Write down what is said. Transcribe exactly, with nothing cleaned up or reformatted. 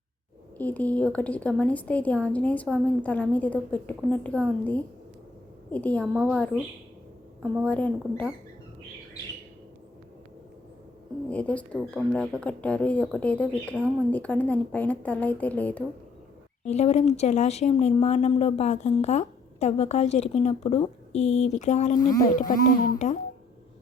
ఇది ఒకటి గమనిస్తే ఇది ఆంజనేయ స్వామి తల మీద ఏదో పెట్టుకున్నట్టుగా ఉంది. ఇది అమ్మవారు, అమ్మవారే అనుకుంటా. ఏదో స్తూపం లాగా కట్టారు. ఇది ఒకటి ఏదో విగ్రహం ఉంది కానీ దానిపైన తల అయితే లేదు. మైలవరం జలాశయం నిర్మాణంలో భాగంగా తవ్వకాలు జరిపినప్పుడు ఈ విగ్రహాలన్నీ బయటపడ్డాయంట.